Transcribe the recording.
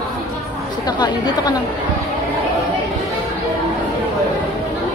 Si kakain. Dito ka na.